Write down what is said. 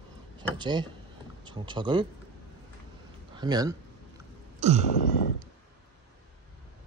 자, 이제 장착을 하면.